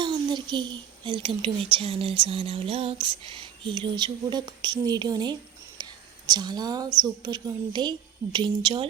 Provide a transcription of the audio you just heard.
అందరికీ welcome to my channel Sahana vlogs. ఈరోజు కూడా కుకింగ్ వీడియోనే. చాలా సూపర్గా ఉండే బ్రింజాల్.